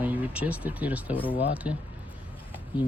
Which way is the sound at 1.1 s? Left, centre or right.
Centre.